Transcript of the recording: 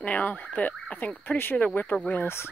Now that I think, pretty sure they're whippoorwills.